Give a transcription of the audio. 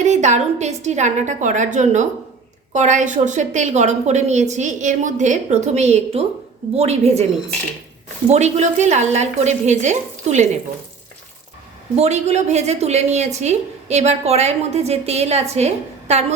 এই দারুণ টেস্টি রান্নাটা করার জন্য কড়াইয়ে সর্ষের তেল গরম করে নিয়েছি। এর মধ্যে প্রথমেই একটু বড়ি ভেজে নিচ্ছি। বড়িগুলোকে লাল লাল করে ভেজে তুলে নেব। বড়িগুলো ভেজে তুলে নিয়েছি। এবার কড়াইয়ের মধ্যে যে তেল আছে তার মধ্যে